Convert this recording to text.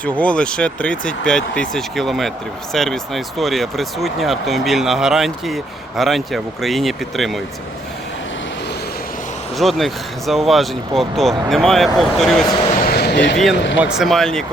Всього лише 35 тисяч кілометрів. Сервісна історія присутня, автомобіль на гарантії, гарантія в Україні підтримується. Жодних зауважень по авто немає, повторюсь. І він в максимальній